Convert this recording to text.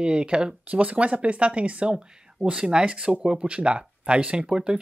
Quero que você comece a prestar atenção os sinais que seu corpo te dá, tá? Isso é importante.